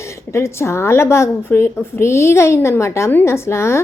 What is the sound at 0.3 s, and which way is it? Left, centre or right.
A woman's voice, left.